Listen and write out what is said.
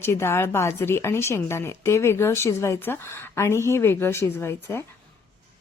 डाळ, बाजरी आणि शेंगदाणे ते वेगळं शिजवायचं आणि हे वेगळं शिजवायचं आहे.